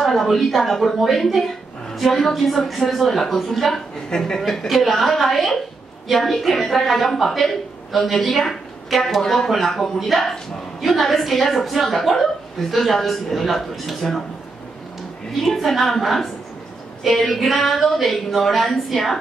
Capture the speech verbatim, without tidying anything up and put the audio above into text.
La bolita, la promovente. Si yo digo, ¿quién sabe qué es eso de la consulta? Que la haga él y a mí que me traiga ya un papel donde diga que acordó con la comunidad. Y una vez que ya se pusieron de acuerdo, pues entonces ya veo si le doy la autorización o no. Fíjense nada más el grado de ignorancia.